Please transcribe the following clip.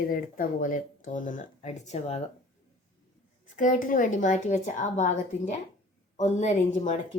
ചെയ്തെടുത്ത പോലെ തോന്നുന്ന അടിച്ച ഭാഗം. സ്കേർട്ടിന് വേണ്ടി മാറ്റി വെച്ച ആ ഭാഗത്തിന്റെ 1.5 ഇഞ്ച് മടക്കി.